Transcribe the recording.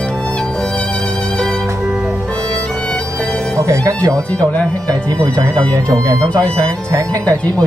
OK，跟住我知道咧，兄弟姊妹仲有嘢做嘅，咁所以想請兄弟姊妹。